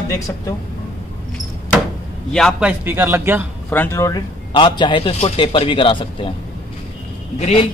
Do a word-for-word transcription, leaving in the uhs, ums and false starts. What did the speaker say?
देख सकते हो ये आपका स्पीकर लग गया फ्रंट लोडेड। आप चाहे तो इसको टेपर भी करा सकते हैं। ग्रिल।